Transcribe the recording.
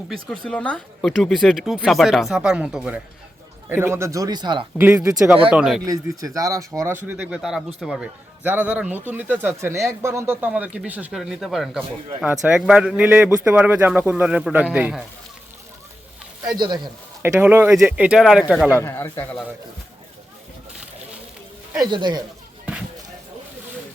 Piece করছিল না, ওই টু পিসের টু পিসের ছাপাটা। ছাপার মতো করে, এটার মধ্যে জরি ছাড়া। গ্লিজ দিচ্ছে কাপড়টা অনেক। গ্লেজ দিচ্ছে। যারা সরাসরি দেখবে তারা বুঝতে পারবে। যারা যারা নতুন নিতে চাচ্ছেন, একবার অন্তত আমাদেরকে বিশ্বাস করে নিতে পারেন কাপড়। আচ্ছা, একবার নিলে বুঝতে পারবে যে আমরা কোন ধরনের প্রোডাক্ট দেই। হ্যাঁ। এই যে দেখেন। এটা হলো এই যে এটার আরেকটা কালার। হ্যাঁ, আরেকটা কালার আর কি। এই যে দেখেন।